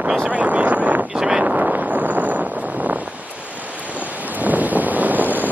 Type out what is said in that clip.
Biishi mee, biishi mee, giizhime.